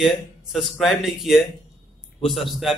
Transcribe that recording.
Subscribe नहीं किया है वो सब्सक्राइब।